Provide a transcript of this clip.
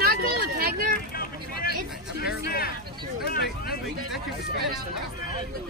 I call the peg there? It's